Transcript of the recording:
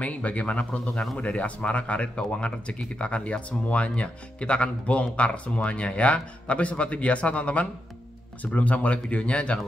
Mei, bagaimana peruntunganmu dari asmara, karir, keuangan, rezeki, kita akan lihat semuanya. Kita akan bongkar semuanya ya. Tapi seperti biasa teman-teman, sebelum saya mulai videonya, jangan